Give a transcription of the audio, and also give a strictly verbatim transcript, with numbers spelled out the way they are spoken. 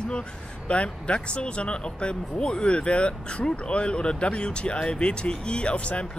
Nur beim DAX so, sondern auch beim Rohöl. Wer Crude Oil oder W T I, W T I auf seinem